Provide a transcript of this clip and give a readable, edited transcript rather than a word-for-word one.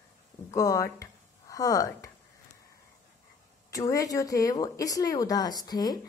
got hurt. चूहे जो थे वो इसलिए उदास थे।